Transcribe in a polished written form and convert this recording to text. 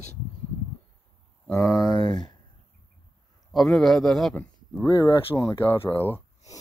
I've never had that happen. Rear axle on a car trailer.